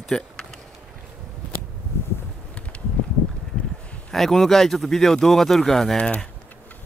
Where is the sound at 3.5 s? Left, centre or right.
Centre.